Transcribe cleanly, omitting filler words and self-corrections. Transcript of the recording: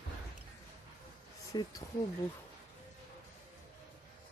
C'est trop beau.